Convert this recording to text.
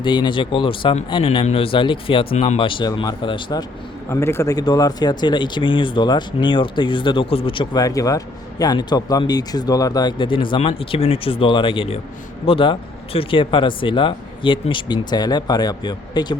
Değinecek olursam en önemli özellik fiyatından başlayalım arkadaşlar. Amerika'daki dolar fiyatıyla 2100 dolar, New York'ta %9,5 vergi var. Yani toplam bir 200 dolar daha eklediğiniz zaman 2300 dolara geliyor. Bu da Türkiye parasıyla 70.000 TL para yapıyor. Peki.